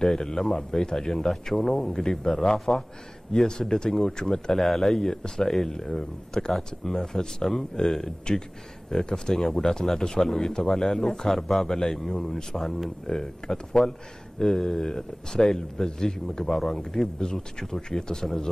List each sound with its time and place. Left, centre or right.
0.0 s a man's voice: centre
5.1 s a man's voice: left